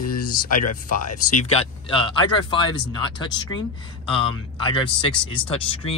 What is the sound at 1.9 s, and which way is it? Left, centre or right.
Speech, centre.